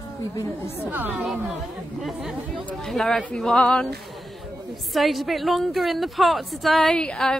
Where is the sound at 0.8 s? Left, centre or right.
Right.